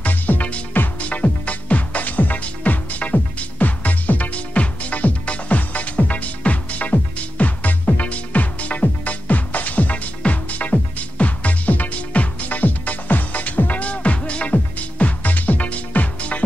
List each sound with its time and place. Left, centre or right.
0.0 s music: left
0.9 s music: left